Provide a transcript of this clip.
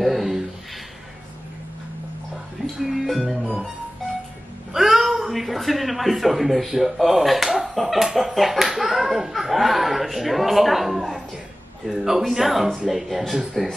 Hey. Me pretending to myself. Fucking that shit up. I like it. 2 Oh, we know. Seconds later. Just this.